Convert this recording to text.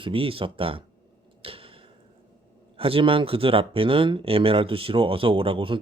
모습이 있었다. 하지만 그들 앞에는 에메랄드시로 어서 오라고.